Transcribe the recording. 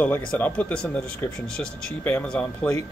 So like I said, I'll put this in the description. It's just a cheap Amazon plate.